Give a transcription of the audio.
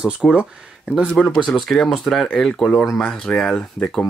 Oscuro. Entonces, bueno, pues se los quería mostrar el color más real de cómo.